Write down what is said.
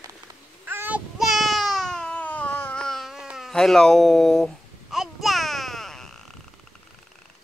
Hello.